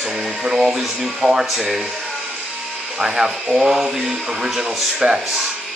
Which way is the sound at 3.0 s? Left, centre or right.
Right.